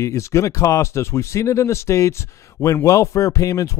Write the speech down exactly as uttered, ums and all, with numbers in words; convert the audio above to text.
It's gonna cost us. We've seen it in the States when welfare payments